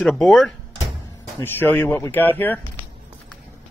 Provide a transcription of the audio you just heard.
To the board. Let me show you what we got here.